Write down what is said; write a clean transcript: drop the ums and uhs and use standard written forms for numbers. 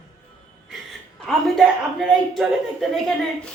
আপনারা একটু আগে দেখতেন এখানে।